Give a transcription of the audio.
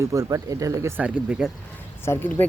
উপর পার্ট, এটা হলো গিয়ে circuit breaker. Circuit breaker.